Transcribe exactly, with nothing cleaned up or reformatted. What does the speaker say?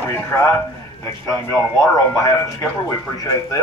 You try. Next time you're on the water, on behalf of Skipper, we appreciate this.